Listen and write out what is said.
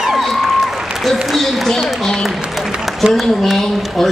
If we intend on turning around our